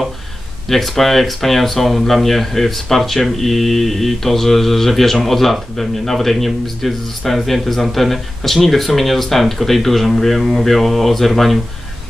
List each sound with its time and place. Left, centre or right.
0.7 s speech: centre